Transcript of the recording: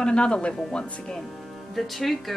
On another level once again. The two